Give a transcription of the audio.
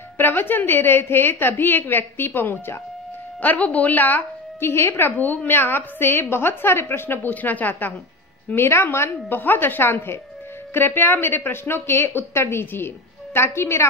प्रवचन दे रहे थे, तभी एक व्यक्ति पहुंचा और वो बोला कि हे प्रभु, मैं आपसे बहुत सारे प्रश्न पूछना चाहता हूँ। मेरा मन बहुत अशांत है, कृपया मेरे प्रश्नों के उत्तर दीजिए ताकि मेरा